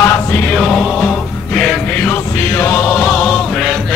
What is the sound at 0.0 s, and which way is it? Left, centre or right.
Music, left.